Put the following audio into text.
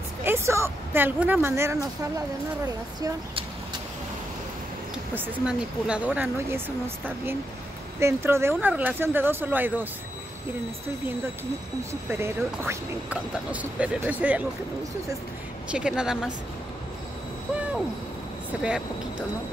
Eso de alguna manera nos habla de una relación que pues es manipuladora, ¿no? Y eso no está bien. Dentro de una relación de dos solo hay dos. Miren, estoy viendo aquí un superhéroe. Uy, me encantan los superhéroes. Si hay algo que me gusta es esto. Chequen nada más. ¡Wow! Se ve poquito, ¿no?